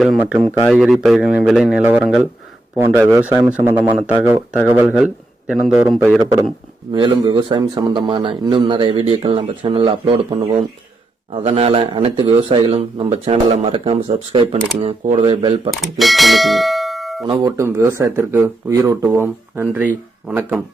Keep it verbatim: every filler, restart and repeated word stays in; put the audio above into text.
மற்றும் காய்கறி பயிர்களின் விலை நிலவரங்கள் போன்ற விவசாயம் சம்பந்தமான தகவ தகவல்கள் தினந்தோறும் பகிரப்படும். மேலும் விவசாயம் சம்பந்தமான இன்னும் நிறைய வீடியோக்கள் நம்ம சேனலில் அப்லோடு பண்ணுவோம். அதனால் அனைத்து விவசாயிகளும் நம்ம சேனலை மறக்காமல் சப்ஸ்கிரைப் பண்ணிக்கோங்க. கூடவே bell button click பண்ணிக்கோங்க. உணவூட்டும் விவசாயத்திற்கு உயிரூட்டுவோம். நன்றி, வணக்கம்.